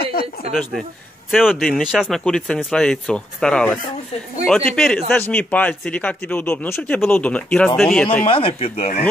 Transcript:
Подожди. Це один. Несчастна курица несла яйцо. Старалась. Вот теперь зажми пальцы, или как тебе удобно. Ну, чтобы тебе было удобно. И раздави это. Воно на мене піде. Ну.